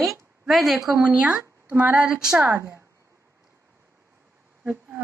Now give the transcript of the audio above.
वह देखो मुनिया, तुम्हारा रिक्शा आ गया।